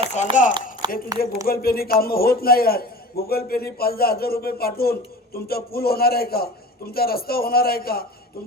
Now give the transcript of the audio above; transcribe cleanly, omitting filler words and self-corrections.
सांगा, हे तुझे गुगल पेनी कामं होत नाही आहेत. गुगल पेनी 5-10 हजार रुपये पाठवून तुमचा पूल होणार आहे का? तुमचा रस्ता होणार आहे का?